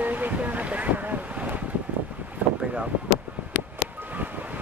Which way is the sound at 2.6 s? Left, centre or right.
Right.